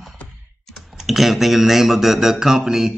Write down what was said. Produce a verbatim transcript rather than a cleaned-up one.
I can't think of the name of the, the company.